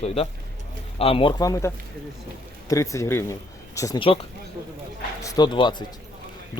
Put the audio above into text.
Той, да? А морква мита? 30 гривень. Чесничок? 120.